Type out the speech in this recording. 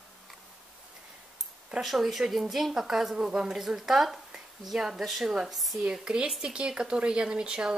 Прошел еще один день, показываю вам результат. Я дошила все крестики, которые я намечала.